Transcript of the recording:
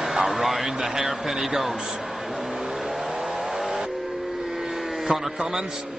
Around the hairpin he goes. Conor Cummins.